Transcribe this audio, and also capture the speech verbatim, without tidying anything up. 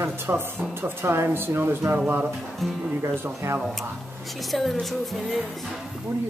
Kind of tough, tough times. You know, there's not a lot of, you guys don't have a lot. She's telling the truth, it is. What do you